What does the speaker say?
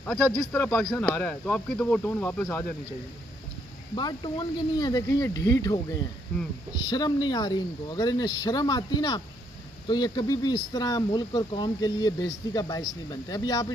अच्छा, जिस तरह पाकिस्तान आ रहा है तो आपकी तो वो टोन वापस आ जानी चाहिए। बात टोन की नहीं है, देखें ये ढीठ हो गए हैं, शर्म नहीं आ रही इनको। अगर इन्हें शर्म आती ना तो ये कभी भी इस तरह मुल्क और कौम के लिए बेइज्जती का बायस नहीं बनते। अभी आप।